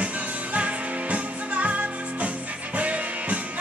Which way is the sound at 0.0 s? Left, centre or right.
Right.